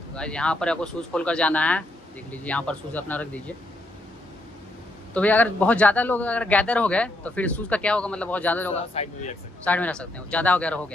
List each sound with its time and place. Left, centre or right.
0.1 s a man's voice: centre
5.1 s a man's voice: centre
8.9 s speech: centre
9.7 s a man's voice: centre